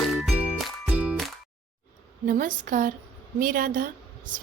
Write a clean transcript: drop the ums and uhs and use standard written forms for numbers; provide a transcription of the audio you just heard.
नमस्कार, मी राधा.